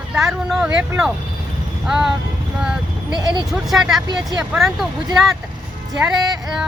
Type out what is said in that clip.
દારૂનો વેપલો એની છૂટછાટ આપીએ છીએ, પરંતુ ગુજરાત જ્યારે